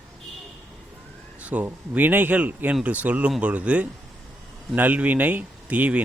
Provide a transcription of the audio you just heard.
So வினைகள் என்று சொல்லும் பொழுது நல்வினை, தீவினை.